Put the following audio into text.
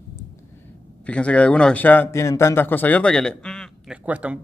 Fíjense que algunos ya tienen tantas cosas abiertas que les cuesta un